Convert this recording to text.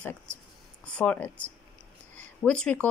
Effect for it, which we call.